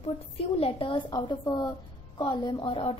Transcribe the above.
Put few letters out of a column or out